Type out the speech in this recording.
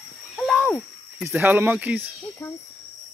Hello! He's the howler monkeys. Here he comes.